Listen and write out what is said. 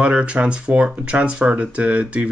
Mother transferred it to